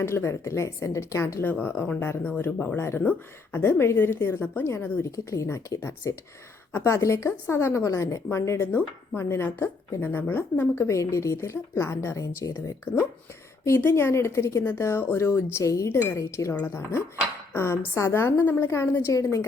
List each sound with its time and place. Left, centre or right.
0.0 s speech: left